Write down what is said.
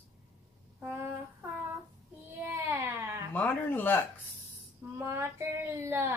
Uh-huh. Yeah. Modern Luxe. Modern Luxe.